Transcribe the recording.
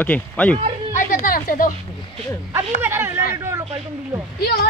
Oke, maju. Ayo, tarang, seto. Abi, tarang, lalu dulu, kalau dulu. Iyo.